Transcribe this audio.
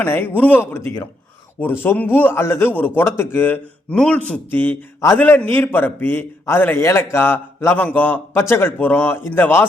உருவகப்படுத்திக்கிறோம். ஒரு சொம்பு அல்லது ஒரு குடத்துக்கு நூல் சுற்றி அதில் நீர் பரப்பி அதில் ஏலக்காய், லவங்கம், பச்சைக்கற்பூரம் இந்த வாச.